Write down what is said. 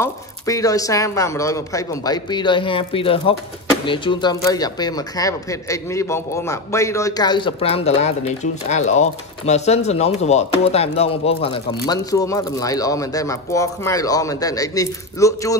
230បាទ128 250 260ធានាជូនត្រឹមត្រូវរយៈពេល1ខែប្រភេទ X នេះបងប្អូនបាទ395ដុល្លារធានាជូនស្អាតល្អម៉ាស៊ីនសំណុំសបកតួតែម្ដងបងប្អូនគ្រាន់តែ comment សួរមកតម្លៃល្អមែនតើមកពណ៌ខ្មៅល្អមែនតើ X នេះលក់ជូន។